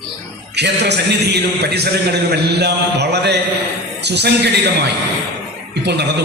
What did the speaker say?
ക്ഷേത്ര സന്നിധിയിലും പരിസരങ്ങളിലുമെല്ലാം വളരെ സുസംഘടിതമായി ഇപ്പോൾ നടന്നു.